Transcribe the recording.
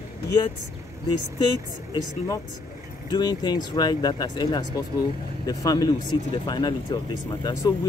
Yet the state is not doing things right that as early as possible the family will see to the finality of this matter. So we